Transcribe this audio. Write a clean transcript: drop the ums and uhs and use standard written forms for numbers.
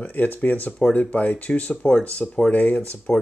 It's being supported by two supports, support A and support